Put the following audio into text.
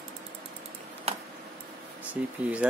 CPU-Z.